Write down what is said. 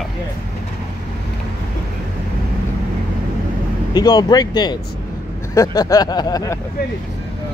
Yeah. He gonna break dance. Finish.